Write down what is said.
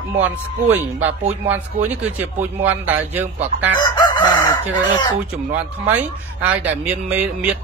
មាន់ស្គួយ។ បាទ ពូជមាន់ស្គួយនេះគឺជាពូជមាន់ដែលយើងប្រកាស បាទ មកជ្រើសរើសពូជចំនួនថ្មី ហើយដែលមានមេមៀត។